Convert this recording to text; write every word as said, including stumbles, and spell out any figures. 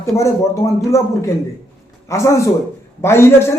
পারে বর্ধমান দুর্গাপুর কেন্দ্রে। আসানসোল বাই ইলেকশনে।